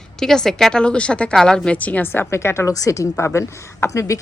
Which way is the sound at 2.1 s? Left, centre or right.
Left.